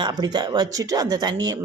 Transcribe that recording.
அப்படி வச்சுட்டு அந்த தண்ணியை.